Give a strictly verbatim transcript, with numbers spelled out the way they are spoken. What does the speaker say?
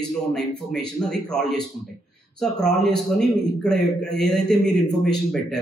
లో ఉన్న ఇన్ఫర్మేషన్ అది క్రాల్ చేసుకుంటాయి. సో క్రాల్ చేసుకొని ఇక్కడ ఏదైతే మీరు ఇన్ఫర్మేషన్ పెట్టారో.